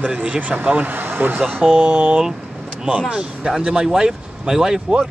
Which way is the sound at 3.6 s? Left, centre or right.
Right.